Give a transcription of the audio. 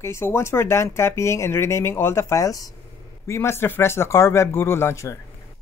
Okay, so once we're done copying and renaming all the files, we must refresh the Car Web Guru launcher.